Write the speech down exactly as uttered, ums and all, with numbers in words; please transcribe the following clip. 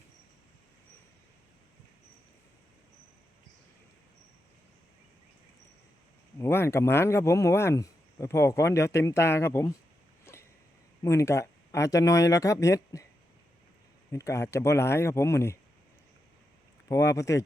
เมื่อวานกับหมานครับผมเมื่อวานไปพอก่อนเดี๋ยวเต็มตาครับผม มื้อนี้ก็อาจจะน้อยแล้วครับเฮ็ด เฮ็ดก็อาจจะบ่หลายครับผมมื้อนี้ เพราะว่าพอเตย